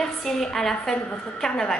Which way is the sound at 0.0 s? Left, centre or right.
Centre.